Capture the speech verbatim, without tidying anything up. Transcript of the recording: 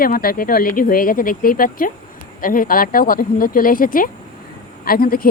আমার তরকারিটা অলরেডি হয়ে গেছে, দেখতেই পাচ্ছ। তরকারির কালারটাও কত সুন্দর চলে এসেছে। আর কিন্তু।